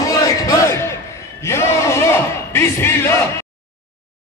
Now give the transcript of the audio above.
Ekber. Ya Allah. Bismillah.